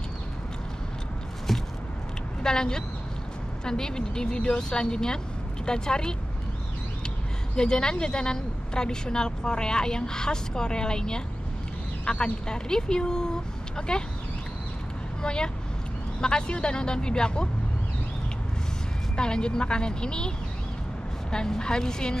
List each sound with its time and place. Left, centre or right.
1.5 s a sound: centre
2.4 s a woman's voice: centre
7.5 s a woman's voice: centre
15.2 s a woman's voice: centre
19.1 s a woman's voice: centre